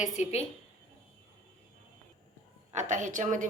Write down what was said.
Recipe. आता ह्याच्यामध्ये.